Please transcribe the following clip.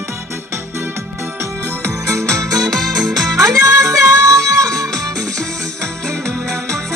안녕하세요.